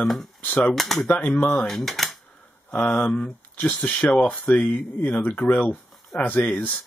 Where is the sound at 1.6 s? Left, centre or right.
Centre.